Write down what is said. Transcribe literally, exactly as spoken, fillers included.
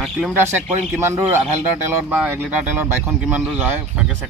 Kilometre check কৰিম, কিমান দূৰ আধা লিটাৰ তেলত বা এক লিটাৰ তেলত বাইকখন কিমান দূৰ যায়, তাকে চেক।